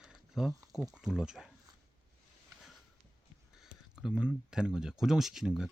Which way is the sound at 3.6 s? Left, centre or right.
Centre.